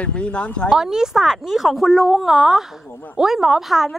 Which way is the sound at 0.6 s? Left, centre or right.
Centre.